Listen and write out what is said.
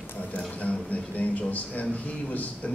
downtown with Naked Angels, and he was